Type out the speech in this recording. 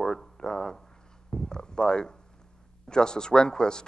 Court by Justice Rehnquist.